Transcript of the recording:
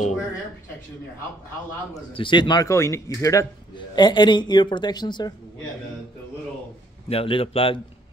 Wear ear protection in there. How loud was it? You see it, Marco? You hear that? Yeah. Any ear protection, sir? Yeah, the little. The little plug.